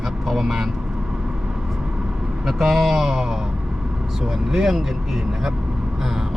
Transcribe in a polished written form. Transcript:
ครับพอประมาณ แล้วก็ ส่วนเรื่องอื่นๆนะครับ